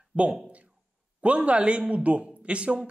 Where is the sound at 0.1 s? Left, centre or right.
Right.